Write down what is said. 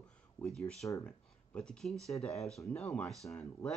with your servant." But the king said to Absalom, "No, my son, let